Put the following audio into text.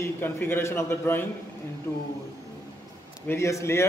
Configuration of the drawing into various layers.